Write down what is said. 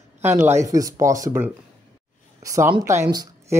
and life is possible. Sometimes a